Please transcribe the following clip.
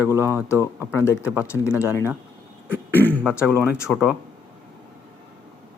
এগুলো হয়তো আপনারা দেখতে পাচ্ছেন কিনা জানি না, বাচ্চাগুলো অনেক ছোট।